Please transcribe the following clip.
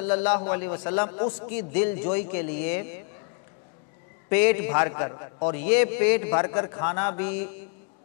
सल्लल्लाहु अलैहि वसल्लम उसकी दिल जोई के लिए पेट भर कर, और ये पेट भर कर खाना भी।